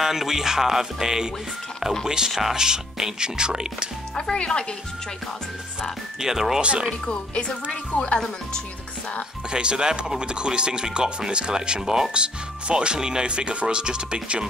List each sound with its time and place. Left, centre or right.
0.0 s speech: centre
4.1 s speech: left
6.1 s speech: centre
6.6 s speech: right
7.1 s speech: left
9.5 s speech: right
12.1 s speech: right